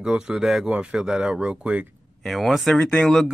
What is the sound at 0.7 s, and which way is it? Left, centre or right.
Speech, right.